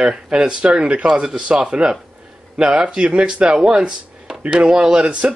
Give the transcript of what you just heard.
And it's starting to cause it to soften up. Now after you've mixed that once, you're going to want to let it sit